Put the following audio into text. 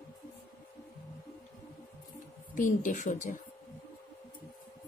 তিনটে সোজা।